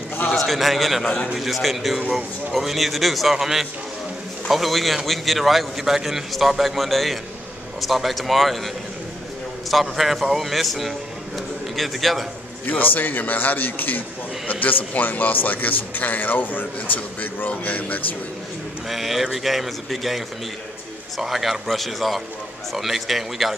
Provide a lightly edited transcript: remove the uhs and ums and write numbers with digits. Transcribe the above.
We just couldn't hang in there. We just couldn't do what we needed to do. So, I mean, hopefully we can get it right. We get back in, start back Monday, and start back tomorrow, and start preparing for Ole Miss and get it together. You're a senior, man. How do you keep a disappointing loss like this from carrying over into a big road game next week? Man, every game is a big game for me, so I got to brush this off. So next game we got to